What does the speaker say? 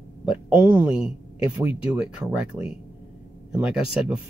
But only if we do it correctly. And like I've said before,